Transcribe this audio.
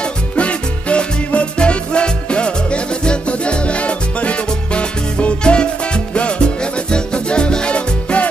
Luisito, mi botella. Que me siento chévere. Marito Bomba, mi botella. Que me siento chévere.